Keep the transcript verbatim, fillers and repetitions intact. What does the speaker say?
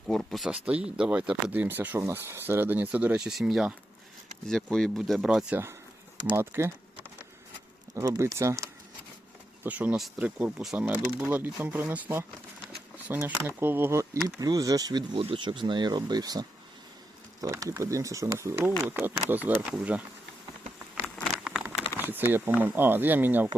Корпуса стоїть. Давайте подивимося, що в нас всередині. Це, до речі, сім'я, з якої буде братися матки. Робиться. То, що в нас три корпуса меду була, літом принесла соняшникового. І плюс же ж відводочок з неї робився. Так, і подивимося, що у нас тут. О, та тут зверху вже. Чи це я, по-моєму. А, я міняв.